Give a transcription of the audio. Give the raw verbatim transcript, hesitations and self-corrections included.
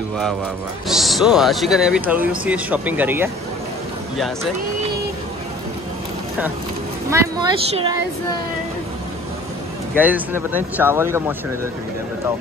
वाह वाह वाह। सो, Ashika ने अभी थोड़ी सी शॉपिंग करी है यहाँ से। My moisturizer. Guys इसने पता नहीं चावल का मॉइस्चराइजर खरीदा है, बताओ।